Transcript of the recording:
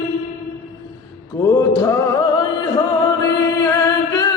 কোথায় হারিয়ে।